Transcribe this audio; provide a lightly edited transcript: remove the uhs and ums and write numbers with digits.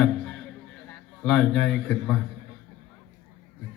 น รายใหญ่ขึ้นมา